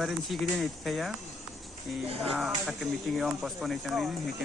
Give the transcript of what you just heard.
Emergency ke den ithaya. Ha khat ke meeting yom postpone chang ni.